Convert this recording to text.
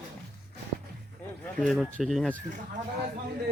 এখন চেকিং আছে।